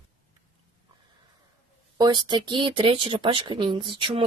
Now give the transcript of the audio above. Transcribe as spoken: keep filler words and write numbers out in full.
Ось такі три черепашки ніндзя. Чому?